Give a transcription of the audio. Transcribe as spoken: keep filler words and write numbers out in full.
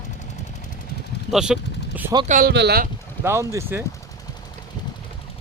দর্শক, সকালবেলা দাউন দিছে।